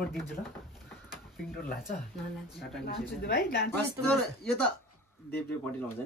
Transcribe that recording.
दिन्छु ल। पिङ्क लान्छ। लान्छु भाइ, लान्छु। कस्तो यो त देब्रेपट्टि लाउँछ।